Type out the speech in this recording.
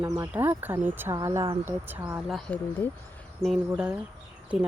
అన్నమాట. కానీ చాలా అంటే చాలా హెల్దీ. నేను కూడా తిన.